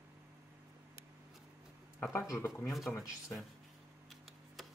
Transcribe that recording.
А также документы на часы.